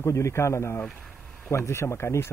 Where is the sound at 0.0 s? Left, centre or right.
Left.